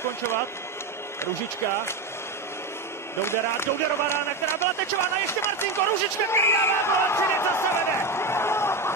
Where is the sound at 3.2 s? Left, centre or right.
Left.